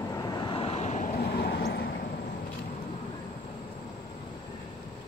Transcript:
(no speech)